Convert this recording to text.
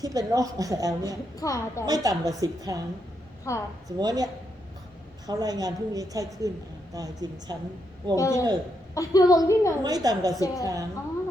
ที่เป็นโรคมาแล้วเนี่ย ค่ะอาจารย์ ไม่ต่ำกว่า10 ครั้ง ค่ะ สมมติว่าเนี่ยเขารายงานพรุ่งนี้ไข้ขึ้นตายจริงฉันวงที่หนึ่ง วงที่หนึ่ง ไม่ต่ำกว่า10 ครั้ง อ๋อ